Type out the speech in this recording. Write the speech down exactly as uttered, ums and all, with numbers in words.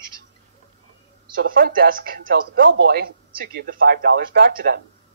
So the front desk tells the bellboy to give the five dollars back to them.